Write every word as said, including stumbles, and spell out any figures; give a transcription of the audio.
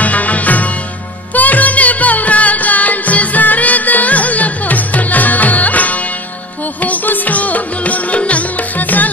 پرون بوراګان چې ځارېدل په ښکلا، په هغو سرو ګلونو نن خزان.